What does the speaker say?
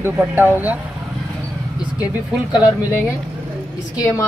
दुपट्टा होगा, इसके भी फुल कलर मिलेंगे। इसकी